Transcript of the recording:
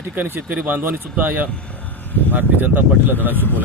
ठिकाणी शेतकरी बांधवांनी सुद्धा या भारतीय जनता पार्टीला धडा शिकवला.